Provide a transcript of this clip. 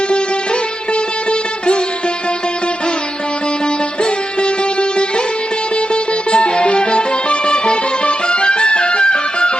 (no speech)